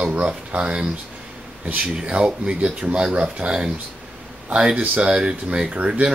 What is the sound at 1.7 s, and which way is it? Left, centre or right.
Speech, right.